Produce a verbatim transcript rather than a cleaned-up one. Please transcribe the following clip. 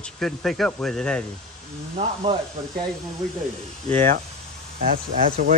You couldn't pick up with it, have you? Not much, but occasionally we do. Yeah, that's, that's the way.